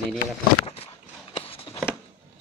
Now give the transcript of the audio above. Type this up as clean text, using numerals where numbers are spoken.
ในนี้แล้วครับ